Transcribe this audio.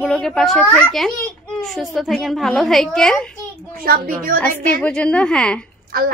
ব্লগের পাশে থাকেন, সুস্থ থাকেন, ভালো থাকেন। সব ভিডিও আজকে পর্যন্ত। হ্যাঁ।